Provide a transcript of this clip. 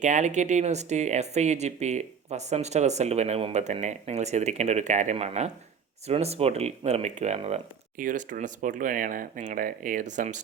Calicut University FYUGP first semester result വരുന്നതിന് മുമ്പ് തന്നെ നിങ്ങൾ ചെയ്തിരിക്കേണ്ട ഒരു കാര്യമാണ് സ്റ്റുഡൻസ് പോർട്ടൽ നിർമ്മിക്കുക എന്നത്. ഈ ഒരു സ്റ്റുഡൻസ് പോർട്ടൽ വഴിയാണ് നിങ്ങളുടെ ഏത് സെമസ്റ്റർ.